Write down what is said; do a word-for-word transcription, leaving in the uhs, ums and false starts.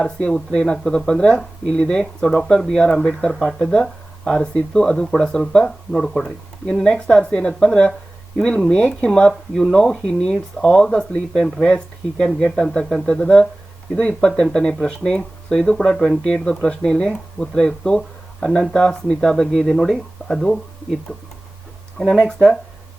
R C ಉತ್ತರ ಏನಾಗ್ತದಪ್ಪ ಅಂದ್ರೆ ಇಲ್ಲಿದೆ. So doctor B R Ambedkar ಪಾಠದ ಆರ್ ಸಿ ಇತ್ತು, ಅದು ಕೂಡ ಸ್ವಲ್ಪ ನೋಡ್ಕೊಡ್ರಿ. ಇನ್ನು next R C ಏನಪ್ಪ ಅಂದ್ರೆ, "You will wake him up. You know he needs all the sleep and rest he can get" ಅಂತಕ್ಕಂಥದ್ದು. ಇದು ಇಪ್ಪತ್ತೆಂಟನೇ ಪ್ರಶ್ನೆ. ಸೊ ಇದು ಕೂಡ ಟ್ವೆಂಟಿ ಏಟ್ ಪ್ರಶ್ನೆಯಲ್ಲಿ ಉತ್ತರ ಇತ್ತು. ಅನಂತ ಸ್ಮಿತಾ ಬಗ್ಗೆ ಇದೆ ನೋಡಿ, ಅದು ಇತ್ತು. ಇನ್ನು ನೆಕ್ಸ್ಟ್.